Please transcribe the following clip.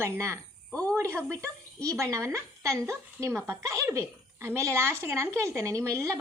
ಬಣ್ಣ. ಓಡಿ ಹೋಗ್ಬಿಟ್ಟು ಈ ಬಣ್ಣವನ್ನು ತಂದು ನಿಮ್ಮ ಪಕ್ಕ ಇಡಬೇಕು. ಆಮೇಲೆ ಲಾಸ್ಟಿಗೆ ನಾನು ಕೇಳ್ತೇನೆ ನಿಮ್ಮೆಲ್ಲ.